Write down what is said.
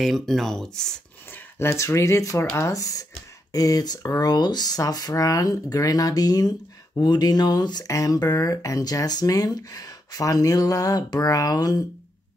Notes. Let's read it for us. It's rose, saffron, grenadine, woody notes, amber and jasmine, vanilla, brown.